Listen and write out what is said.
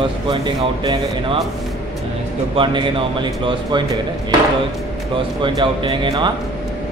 Close point එකෙන් out එක එනවා ස්ටොප් 1 එකේ normally close point එකට. ඒ close point out එක එනවා.